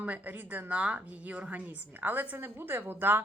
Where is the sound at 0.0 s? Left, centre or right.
Right.